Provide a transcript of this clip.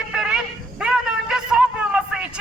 Bir an önce son bulması için.